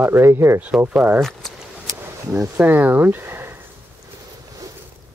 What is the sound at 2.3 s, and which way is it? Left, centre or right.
Speech, right.